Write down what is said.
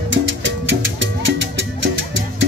(no speech)